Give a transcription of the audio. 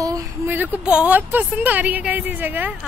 मेरे को बहुत पसंद आ रही है गाइस ये जगह।